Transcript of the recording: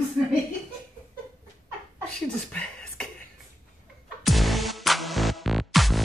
Me. She just passed gas.